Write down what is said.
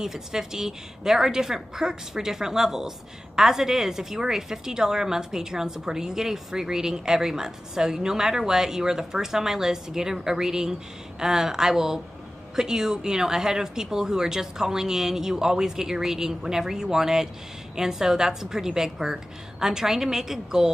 If it's 50, there are different perks for different levels. As it is, if you are a $50 a month Patreon supporter, you get a free reading every month. So no matter what, you are the first on my list to get a reading. I will put you, ahead of people who are just calling in. You always get your reading whenever you want it. And so that's a pretty big perk. I'm trying to make a goal.